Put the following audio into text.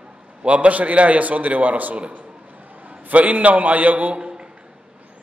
Waa bashar Ilaahaya soo diray, waa rasuule. Fa inahum ayagu.